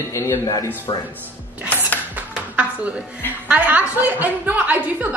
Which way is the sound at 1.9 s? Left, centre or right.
Left.